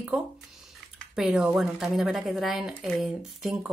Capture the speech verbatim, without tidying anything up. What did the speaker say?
Pero bueno, también es verdad que traen eh, cinco.